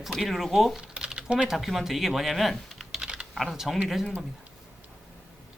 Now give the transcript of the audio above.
F1 누르고 format document, 이게 뭐냐면 알아서 정리를 해주는 겁니다.